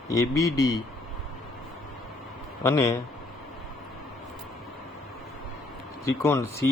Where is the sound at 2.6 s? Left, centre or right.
Centre.